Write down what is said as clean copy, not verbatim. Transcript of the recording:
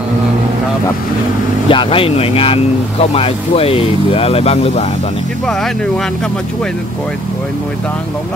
ครับ ครับ อยากให้หน่วยงานเข้ามาช่วยเหลืออะไรบ้างหรือเปล่าตอนนี้ คิดว่าให้หน่วยงานเข้ามาช่วยหน่วยทางของ